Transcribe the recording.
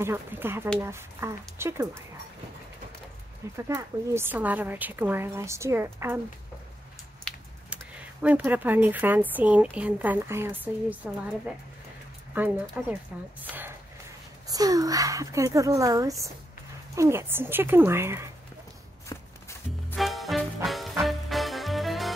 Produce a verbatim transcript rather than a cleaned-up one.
I don't think I have enough uh, chicken wire. I forgot we used a lot of our chicken wire last year. Um, we put up our new fencing, and then I also used a lot of it on the other fence. So I've got to go to Lowe's and get some chicken wire.